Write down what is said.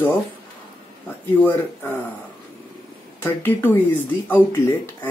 Of your 32 is the outlet.